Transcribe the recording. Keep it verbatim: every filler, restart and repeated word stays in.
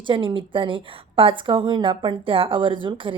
निमित्ताने पाच का होईना पण त्या आवर्जून खरेदी.